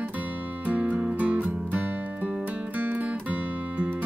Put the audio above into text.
(no speech)